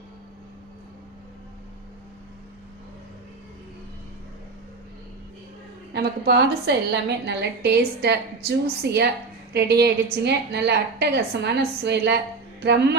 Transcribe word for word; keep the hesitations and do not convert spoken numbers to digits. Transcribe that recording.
நமக்கு பாதுஷா எல்லாமே நல்லா டேஸ்ட்டாக ஜூஸியாக ரெடி ஆகிடுச்சுங்க. நல்லா அட்டகாசமான சுவையில் பிரம்ம.